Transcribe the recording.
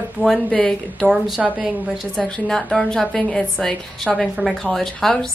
One big dorm shopping, which is actually not dorm shopping, it's like shopping for my college house.